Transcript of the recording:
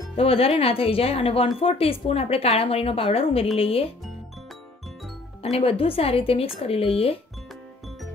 તો વધારે ના થઈ જાય. અને 1/4 ટીસ્પૂન આપણે કાળા મરીનો પાવડર ઉમેરી લઈએ અને બધું સારી રીતે મિક્સ કરી લઈએ.